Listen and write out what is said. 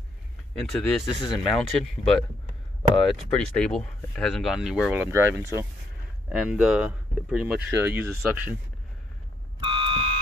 Into this. This isn't mounted, but it's pretty stable. It hasn't gone anywhere while I'm driving, so. And it pretty much uses suction.